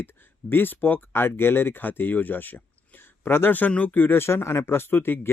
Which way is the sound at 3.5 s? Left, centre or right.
Left.